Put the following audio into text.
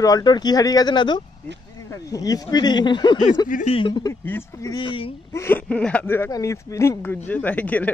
রল্টোর কি হারিয়ে গেছে নাদু? Spring. Spring spring. নাদু এখন স্প্রিং খুঁজছে সাইকেলের।